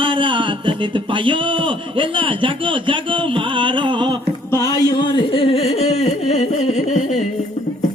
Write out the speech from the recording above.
મારા દલિત પાયો એલા જાગો જાગો મારો ભાઈઓ રે.